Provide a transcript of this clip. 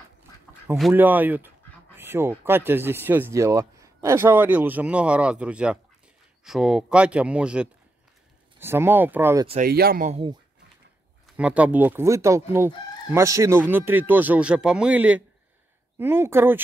Гуляют. Все, Катя здесь все сделала. Я же говорил уже много раз, друзья, что Катя может сама управиться, и я могу. Мотоблок вытолкнул. Машину внутри тоже уже помыли. Ну, короче.